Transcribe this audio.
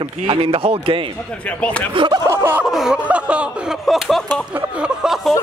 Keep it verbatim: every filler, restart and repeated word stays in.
Compete. I mean, the whole game.